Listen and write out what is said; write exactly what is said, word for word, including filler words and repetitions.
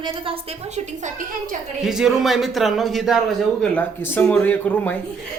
पुण्यातच असते, पण शूटिंग साठी ह्यांच्याकडे. ही जी रूम आहे मित्रांनो, ही दरवाजा उघडला की समोर एक रूम आहे.